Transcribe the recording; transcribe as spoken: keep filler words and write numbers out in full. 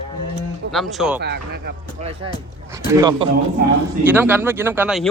นำโชค ฝากนะครับอะไรใช่ หนึ่งสองสามสี่ กินน้ำกันไม่กินน้ำกันได้หิว